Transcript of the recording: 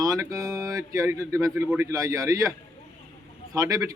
Nanak charity defence laboratory چلائی جا رہی ہے۔ ساڈے وچ۔